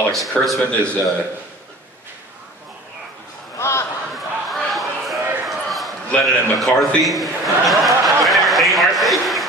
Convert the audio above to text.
Alex Kurtzman is Lennon and McCarthy. Lennon and McCarthy?